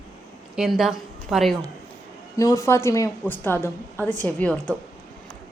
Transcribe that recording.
എന്താ പറയൂ? നൂർ ഫാത്തിമയും ഉസ്താദും അത് ചെവിയോർത്തു.